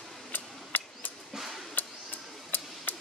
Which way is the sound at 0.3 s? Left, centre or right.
Left.